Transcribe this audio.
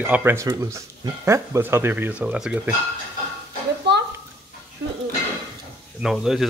Off-brand Froot Loops. But it's healthier for you, so that's a good thing. Rip off Froot Loops. No, this is.